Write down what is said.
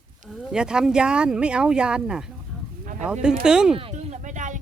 อย่าทำยานไม่เอายานน่ะ เอาตึง ตึงน่ะไม่ได้.